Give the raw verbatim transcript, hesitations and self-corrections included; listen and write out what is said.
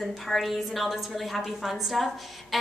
And parties and all this really happy fun stuff.